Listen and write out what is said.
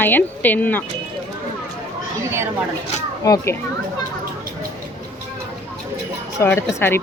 9, 10. இது வேறு model. Okay, so அடுத்த சாரி.